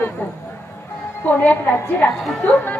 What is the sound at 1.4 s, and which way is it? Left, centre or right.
Speech, left.